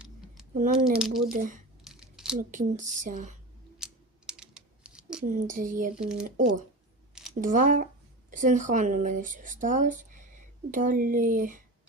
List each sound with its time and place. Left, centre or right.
0.5 s speech: right
0.9 s speech: centre
1.3 s speech: right
1.8 s a sound: centre
2.4 s speech: right
3.8 s typing: centre
5.2 s speech: right
6.0 s speech: centre
7.3 s speech: right